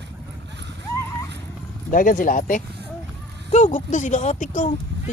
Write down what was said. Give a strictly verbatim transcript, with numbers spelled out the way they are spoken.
Dagan sila ate. Go, gukda sila ate ko.